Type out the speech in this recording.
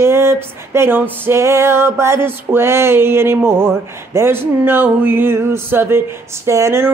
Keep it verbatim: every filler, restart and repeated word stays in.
Ships, they don't sail by this way anymore. There's no use of it standing.